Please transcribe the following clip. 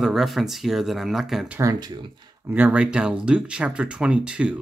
Reference here that I'm not going to turn to. I'm going to write down Luke chapter 22.